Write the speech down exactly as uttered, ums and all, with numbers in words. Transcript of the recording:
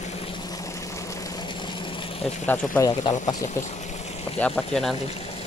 Terus kita coba ya, kita lepas ya guys, seperti apa dia nanti.